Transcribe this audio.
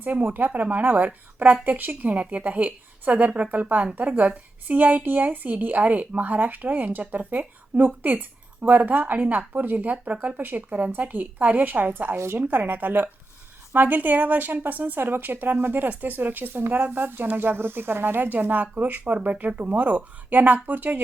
मोठ्या प्रमाणावर प्रात्यक्षिक घेण्यात येत आहे. सदर प्रकल्पाअंतर्गत CITI CDRA Maharashtra यांच्यातर्फे नुकतीच वर्धा आणि नागपूर जिल्ह्यात प्रकल्प शेतकऱ्यांसाठी कार्यशाळेचं आयोजन करण्यात आलं. मागील 13 वर्षांपासून सर्व क्षेत्रांमध्ये रस्ते सुरक्षेसंदर्भात जनजागृती करणाऱ्या जन आक्रोश for better tomorrow या नागपूरच्या.